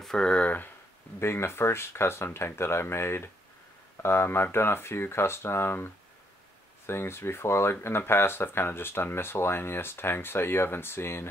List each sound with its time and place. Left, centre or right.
0.0 s speech: centre
1.2 s speech: left
6.9 s speech: left